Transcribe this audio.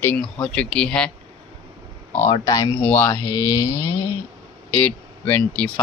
हो चुकी है और टाइम हुआ है 8:25।